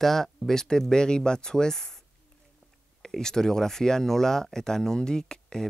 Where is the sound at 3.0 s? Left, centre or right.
Centre.